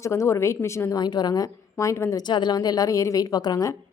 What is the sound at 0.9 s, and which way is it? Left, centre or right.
A woman's voice, left.